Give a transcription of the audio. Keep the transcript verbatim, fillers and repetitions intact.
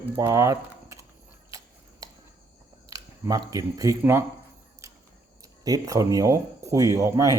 บาด มักกินพริกเนาะ ติดข้าวเหนียวคุยออกมา